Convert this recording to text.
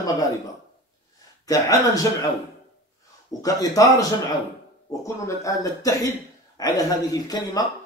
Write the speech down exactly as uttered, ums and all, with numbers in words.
المغاربة كعمل جمعوي وكإطار جمعوي، وكلنا الآن نتحد على هذه الكلمة.